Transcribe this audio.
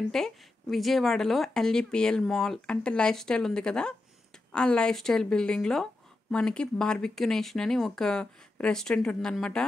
అంటే విజయవాడలో LEPL mall అంటే లైఫ్ స్టైల్ ఉంది కదా, ఆ లైఫ్ స్టైల్ బిల్డింగ్లో మనకి బార్బిక్యూ నేషన్ అని ఒక రెస్టారెంట్ ఉందన్నమాట.